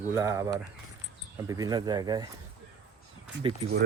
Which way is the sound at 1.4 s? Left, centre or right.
Centre.